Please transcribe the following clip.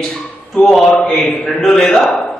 2 or 8, 2 లేదా.